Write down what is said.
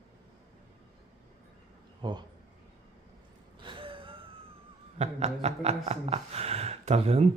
Ó. É mais um pedacinho. Tá vendo?